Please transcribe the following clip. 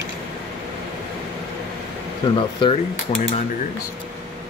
It's in about 30, 29 degrees.